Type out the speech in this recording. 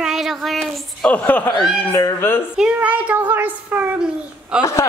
Ride a horse. Oh, are you nervous? You ride a horse for me. Okay.